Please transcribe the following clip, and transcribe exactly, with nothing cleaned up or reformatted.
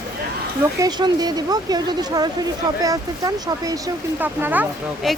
Location দিয়ে দিব। কেউ যদি সরাসরি শপে আসতে চান, শপে এসেও কিন্তু আপনারা এই।